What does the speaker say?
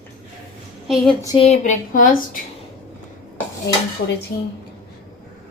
এই হচ্ছে ব্রেকফাস্ট, এই করেছি।